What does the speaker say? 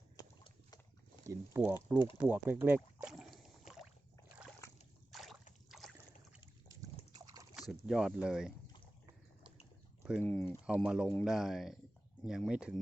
กินปวกลูกปวกเล็กๆ สุดยอดเลย เพิ่งเอามาลงได้ยังไม่ถึง